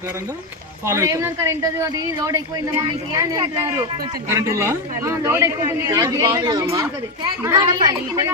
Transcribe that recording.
ప్రకారంగా ఫాలో అవుతారు. ఏమన్నారు, కరెంట్ అది లోడ్ ఎక్కువైందమ్మా మీకు అని అంటున్నారు. కరెంట్ వల్ల లోడ్ ఎక్కువ ఉంది.